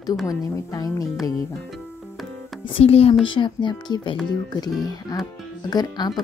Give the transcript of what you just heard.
होने में टाइम नहीं लगेगा। इसीलिए हमेशा अपने आप की वैल्यू करिए। अगर आप।